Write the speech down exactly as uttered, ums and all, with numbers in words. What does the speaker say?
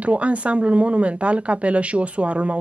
Ansamblul monumental, capelă și osuarul.